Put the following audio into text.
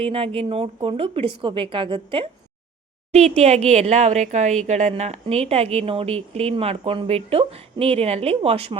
ಕ್ಲೀನಾಗಿ ನೋಡಿಕೊಂಡು ಬಿಡಿಸ್ಕೋಬೇಕಾಗುತ್ತೆ. ಈ ರೀತಿಯಾಗಿ ಎಲ್ಲ ಅವರೆಕಾಯಿಗಳನ್ನು ನೀಟಾಗಿ ನೋಡಿ ಕ್ಲೀನ್ ಮಾಡ್ಕೊಂಡ್ಬಿಟ್ಟು ನೀರಿನಲ್ಲಿ ವಾಶ್.